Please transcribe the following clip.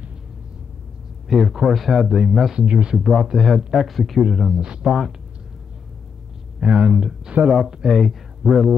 He, of course, had the messengers who brought the head executed on the spot and set up a